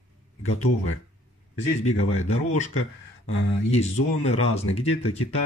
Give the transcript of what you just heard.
Готовое. Здесь беговая дорожка, есть зоны разные, где-то.